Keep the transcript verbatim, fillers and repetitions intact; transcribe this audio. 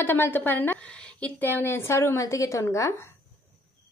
ಮಲ್ತು ಪರ್ನ ಇತ್ತೆ ಅವನೇ ಸರ್ವ್ ಮಲ್ತಿಗೆ ತೊನ್ಗ.